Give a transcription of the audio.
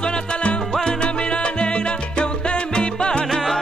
Suena hasta la Juana, mira negra, que usted es mi pana.